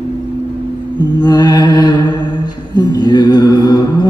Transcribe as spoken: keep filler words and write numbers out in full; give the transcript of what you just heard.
That was when you.